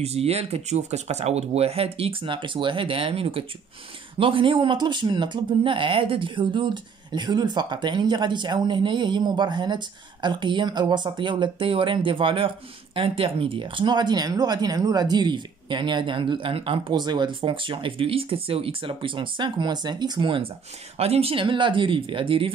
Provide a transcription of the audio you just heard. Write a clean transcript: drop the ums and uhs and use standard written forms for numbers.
Usuelle، كتشوف كتبقى تعوض بواحد x ناقص واحد عامل وكتشوف. Donc هنا هو ما طلبش منا، طلب منا عدد الحلول فقط. يعني اللي غادي تعاوننا هنايا هي مبرهنه القيم الوسطية ولا théorème des valeurs intermédiaires. شنو غادي نعملو؟ غادي نعملو la dérivée، يعني غادي imposer هاد ال fonction f de x كتساوي x à la puissance 5 moins 5 x moins 1. غادي نمشي نعمل la dérivée. La dérivée.